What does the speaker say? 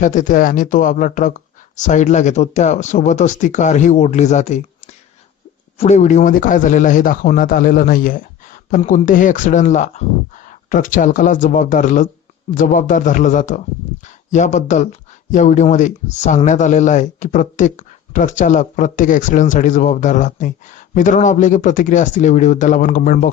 येते आणि तो आपला ट्रक साईडला घेतो, त्यासोबतच ती कारही ओढली जाते. पुढे व्हिडिओमध्ये काय झालेलं आहे हे दाखवण्यात आलेलं नाही आहे, पण कोणत्याही ॲक्सिडेंटला ट्रक चालकाला जबाबदार धरलं जातं. याबद्दल या व्हिडिओमध्ये सांगण्यात आलेलं आहे की प्रत्येक ट्रक चालक प्रत्येक ॲक्सिडेंटसाठी जबाबदार राहत नाही. मित्रांनो, आपले काही प्रतिक्रिया असतील या व्हिडिओबद्दल आपण कमेंट बॉक्स.